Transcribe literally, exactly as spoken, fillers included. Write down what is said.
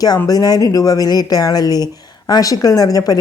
അമ്പതിനായിരം രൂപ വിലയിട്ടയാളല്ലേ? ആഷിക്കൽ നിറഞ്ഞ.